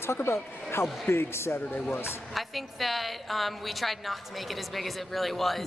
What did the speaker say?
Talk about how big Saturday was. I think that we tried not to make it as big as it really was.